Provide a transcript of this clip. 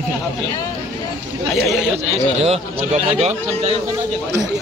Ayo, ayo, ayo. Ayo, monggo, monggo.